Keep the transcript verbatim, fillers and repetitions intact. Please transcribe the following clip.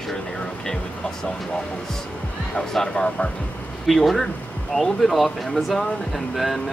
Sure they were okay with us selling waffles outside of our apartment. We ordered all of it off Amazon and then